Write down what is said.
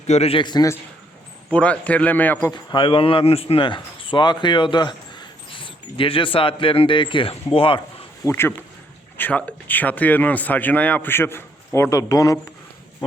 Göreceksiniz. Bura terleme yapıp hayvanların üstüne su akıyordu. Gece saatlerindeki buhar uçup çatının sacına yapışıp orada donup.